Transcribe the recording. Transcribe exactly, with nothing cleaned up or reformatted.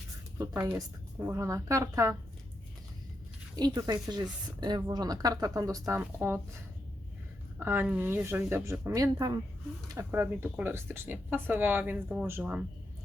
Tutaj jest włożona karta. I tutaj też jest włożona karta. Tą dostałam od Ani, jeżeli dobrze pamiętam. Akurat mi tu kolorystycznie pasowała, więc dołożyłam.